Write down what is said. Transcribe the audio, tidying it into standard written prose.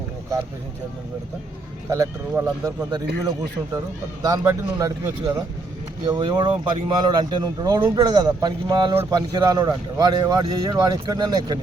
Corporation chairman పెడతా, collector వాళ్ళందరూ కొంత రివ్యూలో కూర్చుంటారు. దాన్ని బట్టి నువ్వు నడిపించవచ్చు కదా. ఎవడో పనికిమాలోడు అంటేనే ఉంటాడు, వాడు ఉంటాడు కదా, పనికి మాలోడు పనికి రానోడు అంటాడు. వాడు చేయడు, వాడు ఎక్కడైనా ఎక్కడి.